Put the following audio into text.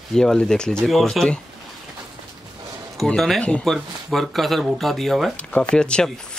ये वाली देख लीजिए कुर्ती, कॉटन है, ऊपर वर्क का सर बूटा दिया हुआ है, काफ़ी अच्छा।